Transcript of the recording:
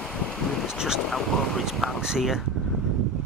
The river's just about over its banks here.